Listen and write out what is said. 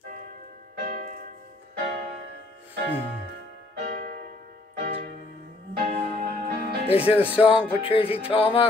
This is a song for Tracy Thomas.